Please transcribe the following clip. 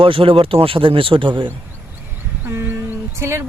বয়স হলে এবার তোমার সাথে মিসুট হবে? ছেলের।